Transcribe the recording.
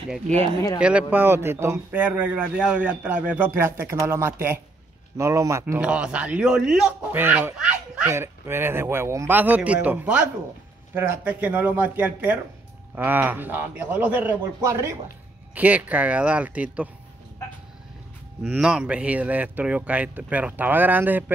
De aquí, mira. ¿Qué le pasó, Tito? Un perro desgraciado me atravesó, fíjate que no lo maté. No lo mató. No, salió loco. Pero es de huevón bajo, Tito. Huevón bajo. Pero fíjate que no lo maté al perro. Ah. No, viejo, lo se revolcó arriba. Qué cagadal, Tito. No, hombre, le destruyó casi, pero estaba grande ese perro.